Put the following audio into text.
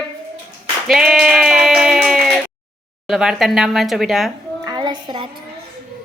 Clap. વાર્તાનું નામ વાંચો બેટા. આળસ રાજા.